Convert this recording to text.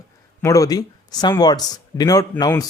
మూడవది, some words denote nouns.